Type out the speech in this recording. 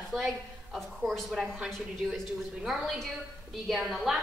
Leg. Of course, what I want you to do is do as we normally do. Begin on the left.